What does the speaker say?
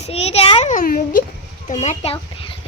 ಸೀರೆ ಮುಗೀತು, ಮತ್ತೆ.